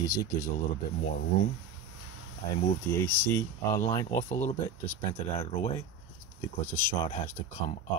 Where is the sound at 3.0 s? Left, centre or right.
Centre.